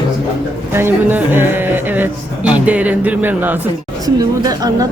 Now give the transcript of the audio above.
Yani bunu evet iyi değerlendirmen lazım. Şimdi burada anlat.